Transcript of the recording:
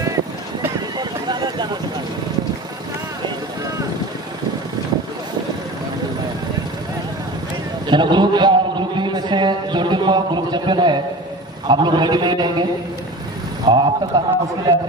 चलो group A और group B में से जो टीम को ग्रुप चैंपियन है आप लोग रेडी में ही रहेंगे और आपका कहना उसके लिए।